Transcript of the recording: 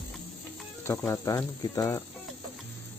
Kecoklatan, kita.